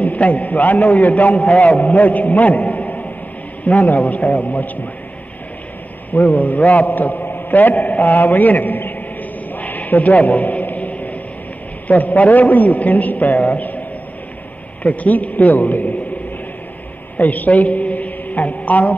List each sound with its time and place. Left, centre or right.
0.0 s a man's voice: left
6.1 s a man's voice: left
9.6 s a sound: left
11.9 s a man's voice: left
14.8 s a man's voice: left
17.2 s a man's voice: left